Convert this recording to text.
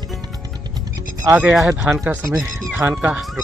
आ गया है धान का समय, धान का।